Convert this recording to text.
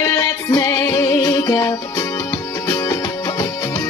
Let's make up.